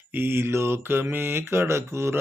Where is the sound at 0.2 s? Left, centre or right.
Right.